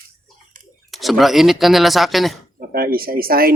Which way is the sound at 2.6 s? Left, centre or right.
Right.